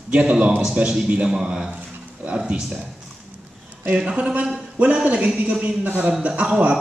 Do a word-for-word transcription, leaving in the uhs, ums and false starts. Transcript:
Get along, especially bilang mga artista? Ayun, ako naman, wala talaga, hindi kami nakaramdam. Ako ah,